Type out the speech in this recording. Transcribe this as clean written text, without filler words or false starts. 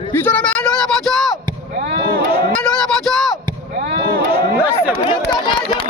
পিছনে ম্যান হয়ে বাঁচো, ম্যান হয়ে বাঁচো।